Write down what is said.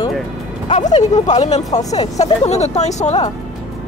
Ah, vous avez dit que vous parlez même français. Ça fait combien de temps ils sont là?